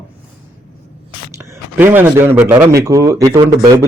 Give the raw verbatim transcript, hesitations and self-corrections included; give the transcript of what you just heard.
ప్రియమైన దేవుని బిడ్డలారా, మీకు ఎటువంటి బైబిల్.